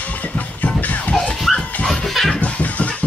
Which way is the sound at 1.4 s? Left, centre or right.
Centre.